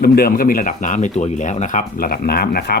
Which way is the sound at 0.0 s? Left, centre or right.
Left.